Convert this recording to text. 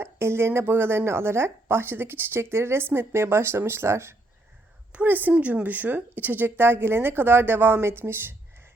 ellerine boyalarını alarak bahçedeki çiçekleri resmetmeye başlamışlar. Bu resim cümbüşü içecekler gelene kadar devam etmiş.